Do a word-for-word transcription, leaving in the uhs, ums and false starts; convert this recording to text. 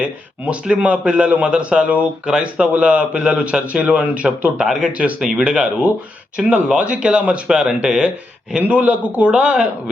ముస్లిం పిల్లలు మదర్సాలు, క్రైస్తవుల పిల్లలు చర్చీలు అని చెప్తూ టార్గెట్ చేసిన ఈవిడ గారు చిన్న లాజిక్ ఎలా మర్చిపోయారంటే, హిందువులకు కూడా.